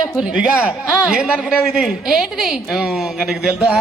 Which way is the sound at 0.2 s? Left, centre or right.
Right.